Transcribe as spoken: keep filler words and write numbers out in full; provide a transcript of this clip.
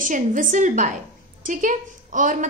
Whistled by, ठीक है। और।